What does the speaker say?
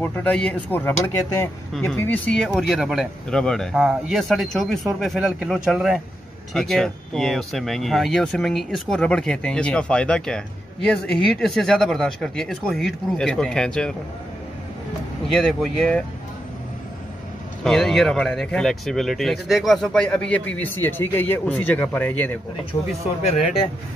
Coated है, ये इसको रबड़ कहते हैं, ये PVC है और ये रबड़ है। रबड़ है। हाँ, ये 2450 रुपये फिलहाल किलो चल रहे हैं, ठीक है। तो ये उससे महंगी है। हाँ, ये उससे महंगी, इसको रबड़ कहते हैं। इसका फायदा क्या है? ये हीट इससे ज्यादा बर्दाश्त करती है, इसको हीट प्रूफ कहते हैं। खींचे, ये देखो, ये रबड़ है, देखें फ्लेक्सिबिलिटी। देखो आसफ भाई, अभी ये PVC है, ठीक है, ये उसी जगह पर है। ये देखो 2400 रुपये रेट है।